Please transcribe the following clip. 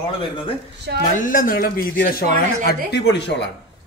Shawl വരുന്നത് നല്ല നീളം വീതിയിലെ ഷോളാണ്, അടിപൊളി ഷോളാണ്.